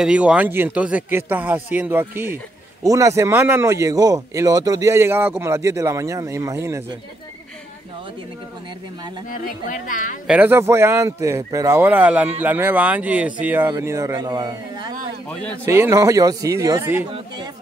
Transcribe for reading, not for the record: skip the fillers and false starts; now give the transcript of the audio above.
Le digo, Angie, entonces, ¿qué estás haciendo aquí? Una semana no llegó y los otros días llegaba como a las 10 de la mañana, imagínense. No, tiene que poner de mala. Me recuerda algo. Pero eso fue antes, pero ahora la nueva Angie sí ha venido renovada. Sí, no, yo sí, yo sí.